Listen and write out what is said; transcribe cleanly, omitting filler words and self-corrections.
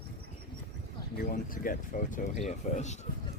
We want to get photo here first.